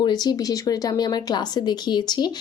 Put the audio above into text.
করেছি, বিশেষ করে এটা আমি আমার ক্লাসে দেখিয়েছি।